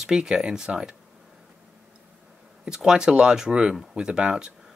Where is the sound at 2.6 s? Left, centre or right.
Centre.